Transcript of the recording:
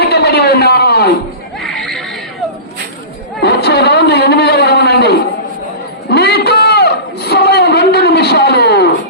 వెనుకబడి ఉన్నాయి. వచ్చే రౌండ్ 8వ రౌండ్ అండి. మీకు సమయం 2 నిమిషాలు.